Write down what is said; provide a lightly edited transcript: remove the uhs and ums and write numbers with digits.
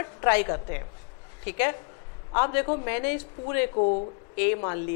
Try करते हैं, ठीक है। आप देखो मैंने इस पूरे को ए मान लिया।